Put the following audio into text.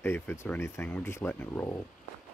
aphids or anything. We're just letting it roll.